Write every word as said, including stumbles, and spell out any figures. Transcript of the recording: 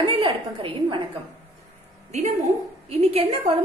சமையல் அடுப்பங்கரையின் வணக்கம். தினமும் இன்னைக்கு என்ன குழம்பு?